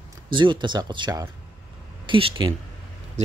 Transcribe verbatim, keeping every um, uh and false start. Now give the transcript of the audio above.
زيوت تساقط شعر كيشكين.